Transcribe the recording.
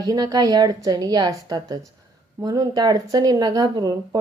ना काही अडचणी या असतातच. म्हणून त्या अडचणींना घाबरून.